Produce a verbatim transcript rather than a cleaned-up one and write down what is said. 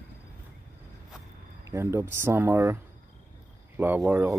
End of summer, flower.